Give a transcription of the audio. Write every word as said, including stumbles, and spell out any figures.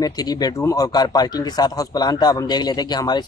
में three bedroom और car parking के साथ हाउस प्लान था। अब हम देख लेते हैं कि हमारे।